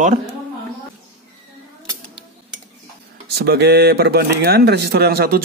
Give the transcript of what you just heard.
Sebagai perbandingan, resistor yang satu